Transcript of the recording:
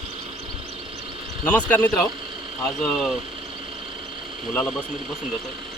नमस्कार मित्र, आज मुलाला बसमध्ये बसून जातोय.